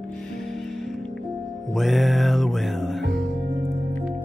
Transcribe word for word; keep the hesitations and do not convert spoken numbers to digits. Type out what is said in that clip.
Well, well.